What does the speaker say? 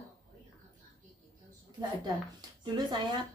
Nggak ada. Dulu saya